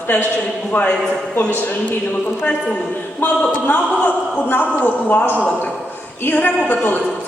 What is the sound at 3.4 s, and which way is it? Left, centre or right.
A man's voice, left.